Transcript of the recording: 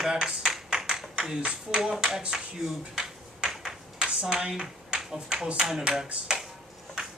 X is 4x cubed sine of cosine of x.